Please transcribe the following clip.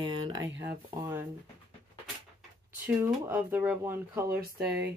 And I have on two of the Revlon Colorstay.